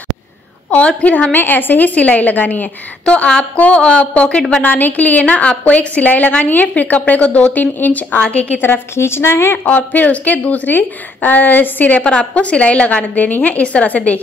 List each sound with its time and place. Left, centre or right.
0.7 s a woman's voice: left
4.6 s a woman's voice: left
8.6 s a woman's voice: left
9.7 s a woman's voice: left